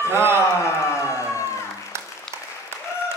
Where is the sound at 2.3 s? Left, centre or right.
Centre.